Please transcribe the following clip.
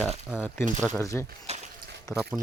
तीन प्रकारचे. तर आपण.